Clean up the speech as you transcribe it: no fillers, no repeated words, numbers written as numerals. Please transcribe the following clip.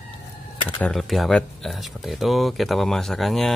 agar lebih awet. Nah, seperti itu kita pemasangannya.